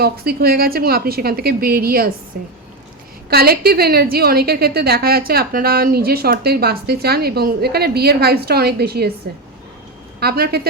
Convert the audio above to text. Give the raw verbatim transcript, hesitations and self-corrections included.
Toxic হয়ে গেছে এবং আপনি সেখান থেকে বেরিয়ে আসছেন। কালেকটিভ এনার্জি, অনেকের ক্ষেত্রে দেখা যাচ্ছে আপনারা নিজের শর্তে বাঁচতে চান এবং এখানে বিয়ের ভাইবসটা অনেক বেশি এসছে আপনার ক্ষেত্রে।